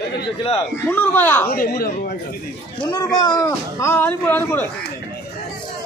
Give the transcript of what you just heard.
300 ரூபாயா? 300 ரூபாய். ஆ, அனுப்பிவிடு அனுப்பிவிடு.